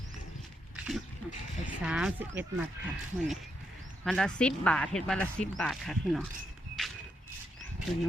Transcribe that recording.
ไป 31 มัดค่ะ มื้อนี้ มัดละ 10 บาท เฮ็ดมัดละ 10 บาทค่ะพี่น้อง เพิ่น